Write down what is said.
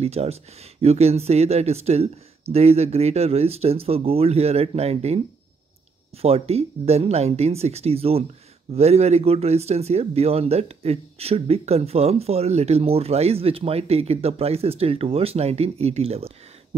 Charts, you can say that still there is a greater resistance for gold here at 1940 than 1960 zone. Very, very good resistance here. Beyond that, it should be confirmed for a little more rise, which might take it the price still towards 1980 level.